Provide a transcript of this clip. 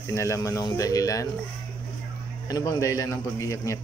Alam ano ang dahilan. Ano bang dahilan ng pag-iyak niya?